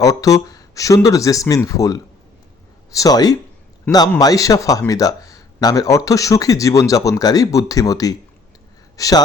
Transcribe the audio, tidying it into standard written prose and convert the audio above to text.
অর্থ সুন্দর জেসমিন ফুল। 6 নাম মাইশা ফাহমিদা। নামের অর্থ সুখী জীবনযাপনকারী, বুদ্ধিমতী। 7।